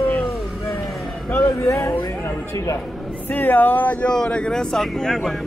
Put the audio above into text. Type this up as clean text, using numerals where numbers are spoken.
¿Todo bien? Todo bien, la luchita. Sí, ahora yo regreso a Cuba.